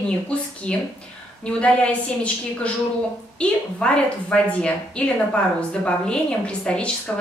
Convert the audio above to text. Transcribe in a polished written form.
Куски, не удаляя семечки и кожуру, и варят в воде или на пару с добавлением кристаллического